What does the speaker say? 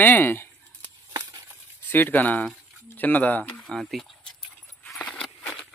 Sweet కానా చిన్నదా? తీ.